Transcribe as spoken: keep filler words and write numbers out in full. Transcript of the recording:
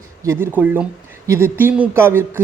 எதிர்கொள்ளும். இது திமுகவிற்கு.